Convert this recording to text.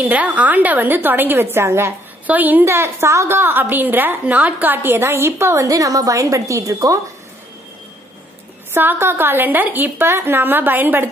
ஆண்டை வந்து தொடங்கி வச்சாங்க. ஸோ இந்த சாகா அப்படின்ற நாட்காட்டியை தான் இப்போ வந்து நம்ம பயன்படுத்திட்டு இருக்கோம். சாகா காலண்டர் இப்ப நாம பயன்படுத்த.